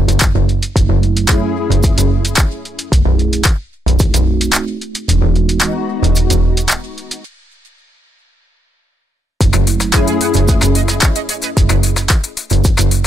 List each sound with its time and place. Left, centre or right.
0.0 s music: centre
9.4 s music: centre